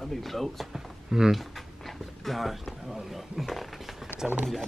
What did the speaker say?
I made belts. Nah, I don't know. So we need to have.